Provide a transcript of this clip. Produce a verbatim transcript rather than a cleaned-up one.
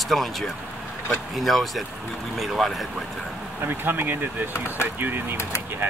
Still in jail, but he knows that we, we made a lot of headway today. I mean, coming into this, you said you didn't even think you had.